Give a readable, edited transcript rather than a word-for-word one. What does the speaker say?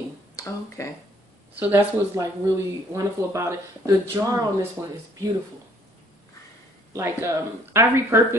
Okay. So that's what's like really wonderful about it. The jar on this one is beautiful. Like I repurposed.